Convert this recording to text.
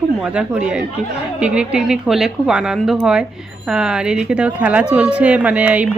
খুব মজা করি আর কি। পিকনিক টিকনিক হলে খুব আনন্দ হয়। আর এদিকে দেখো খেলা চলছে, মানে এই।